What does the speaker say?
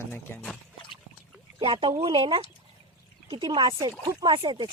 ते आता ऊन आहे ना, किती मासे आहेत, खूप मासे आहेत त्याच्यात.